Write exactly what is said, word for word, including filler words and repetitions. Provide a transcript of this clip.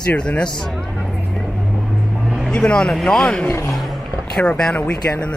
Busier than this. Even on a non-Caribana weekend in the